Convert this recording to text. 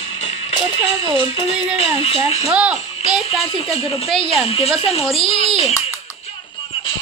Por favor, ¿puedo ir a lanzar? ¡No! ¿Qué tal si te atropellan? ¡Te vas a morir!